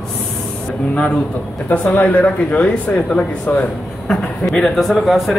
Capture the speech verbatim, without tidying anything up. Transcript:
Un Naruto. Estas son las hileras que yo hice y esta es la que hizo él. Mira, entonces lo que voy a hacer